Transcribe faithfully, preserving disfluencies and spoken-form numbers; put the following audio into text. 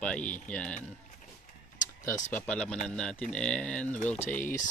Yan. Tapos papalamanan natin and we'll taste.